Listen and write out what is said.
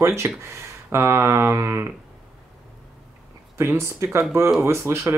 Чехольчик. В принципе, как бы вы слышали.